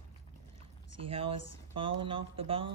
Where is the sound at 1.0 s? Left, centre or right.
Centre.